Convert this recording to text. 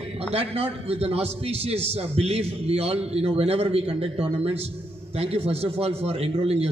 On that note, with an auspicious belief, we all, whenever we conduct tournaments, thank you first of all for enrolling your.